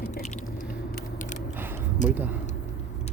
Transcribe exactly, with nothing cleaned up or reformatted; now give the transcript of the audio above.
멀다.